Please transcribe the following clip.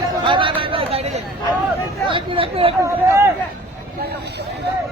ভাই ভাই ভাই ভাই, সাইডে। এক মিনিট, এক মিনিট, এক মিনিট।